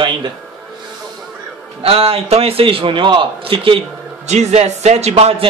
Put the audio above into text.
Ainda. Ah, então é isso aí, Júnior, ó. Fiquei 17/19.